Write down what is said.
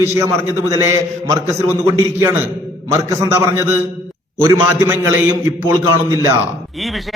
വിഷയം അറിഞ്ഞത് മുതലേ മർക്കസിൽ വന്നുകൊണ്ടിരിക്കുകയാണ്. മർക്കസ് എന്താ പറഞ്ഞത്? ഒരു മാധ്യമങ്ങളെയും ഇപ്പോൾ കാണുന്നില്ല. ഈ വിഷയം.